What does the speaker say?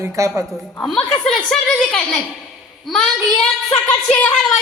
काय पाहतोय? मग कसं शरीर काय नाही, मग एक सकाळ शिळी हलवा.